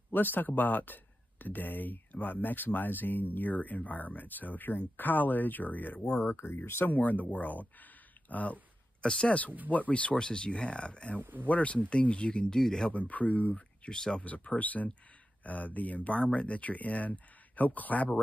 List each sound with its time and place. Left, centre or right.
0.1 s speech: left
5.9 s speech: left
6.2 s speech: left
6.8 s speech: left
9.0 s speech: left
9.7 s speech: left
11.1 s speech: right
11.4 s speech: left
12.5 s speech: centre
12.9 s speech: left
13.6 s speech: centre
14.2 s speech: left